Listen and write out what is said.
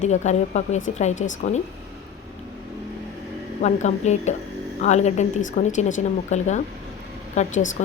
కొద్దిగా కరివేపాకు వేసి ఫ్రై చేసుకొని 1 కంప్లీట్ ఆలుగడ్డను తీసుకొని చిన్న చిన్న ముక్కలుగా కట్ చేసుకొని.